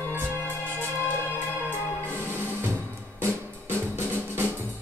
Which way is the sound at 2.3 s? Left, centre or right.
Right.